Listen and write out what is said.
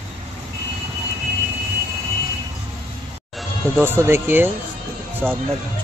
तो दोस्तों देखिए साधना।